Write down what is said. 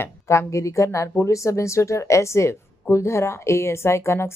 કામગીરી કરનાર police sub inspector S F Kuldhara, ASI Kanak.